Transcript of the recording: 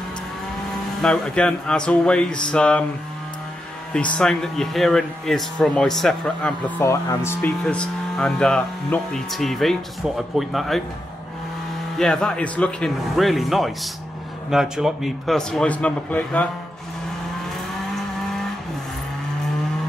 Now again, as always, the sound that you're hearing is from my separate amplifier and speakers and not the TV. Just thought I'd point that out. Yeah, that is looking really nice. Now, do you like me personalised number plate there?